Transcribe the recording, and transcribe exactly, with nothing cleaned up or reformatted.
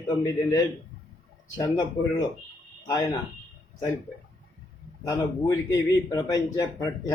తొమ్మిది నేడు చెన్నపూరిలో ఆయన చనిపోయారు. తన ఊరికి ఇవి ప్రపంచ ప్రఖ్యాత.